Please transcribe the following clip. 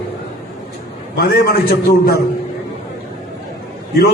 అదే మనకి చెప్తూ ఉంటారు. ఈరోజు.